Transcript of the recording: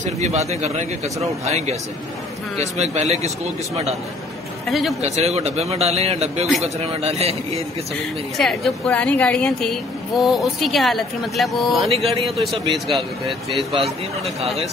सिर्फ ये बातें कर रहे हैं कि कचरा उठाएं कैसे, किसमें पहले किसको किसमें डालना है। अच्छा, जो कचरे को डब्बे में डालें या डब्बे को कचरे में डालें, ये इनके समझ में नहीं। अच्छा, जो पुरानी गाड़ियां थी वो उसकी क्या हालत थी? मतलब वो पुरानी गाड़ियां तो ये सब बेच बाज दी उन्होंने, खा गए।